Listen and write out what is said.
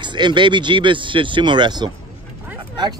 And Baby Jeebus should sumo wrestle.